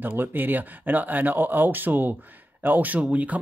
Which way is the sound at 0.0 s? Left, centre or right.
Right.